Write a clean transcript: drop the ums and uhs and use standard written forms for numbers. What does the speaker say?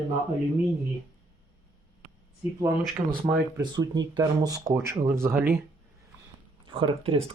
На алюмінії. Ці планочки у нас мають присутній термоскотч, але взагалі в характеристиках.